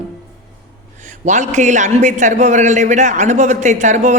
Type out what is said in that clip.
வாழ்க்கையில் அன்பை தருபவர்களை விட அனுபவத்தை தருபவர்.